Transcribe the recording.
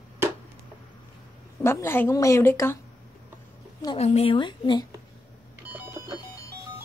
Bấm lại con mèo đi con. Này bằng mèo á nè.